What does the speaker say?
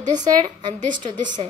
This side and this to this side.